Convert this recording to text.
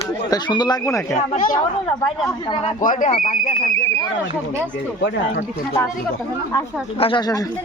তাই সুন্দর লাগবো না কেন? আসো আসো আসো।